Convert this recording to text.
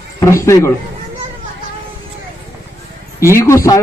ಪ್ರಶ್ನೆಗಳು. ಈಗೂ.